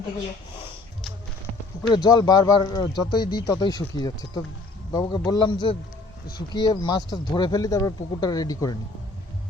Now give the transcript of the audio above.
পুকুরের জল বারবার যতই দিই ততই শুকিয়ে যাচ্ছে। তো বাবুকে বললাম যে শুকিয়ে মাছটা ধরে ফেলি, তারপর পুকুরটা রেডি করে নিই।